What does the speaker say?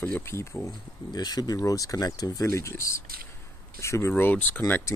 For your people. There should be roads connecting villages. There should be roads connecting.